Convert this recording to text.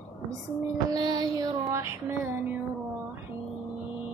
بسم الله الرحمن الرحيم.